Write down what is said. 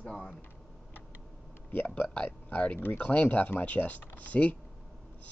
Gone. Yeah, but I already reclaimed half of my chest. See?